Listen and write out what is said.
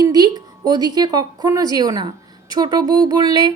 দিক, ওদিকে কক্ষনো যেও না। ছোট বউ বললে।